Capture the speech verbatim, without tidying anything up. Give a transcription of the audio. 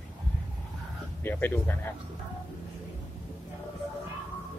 เดี๋ยวไปดูกันครับ